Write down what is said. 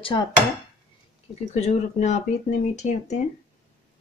अच्छा आता है, क्योंकि खजूर अपने आप ही इतने मीठे होते हैं।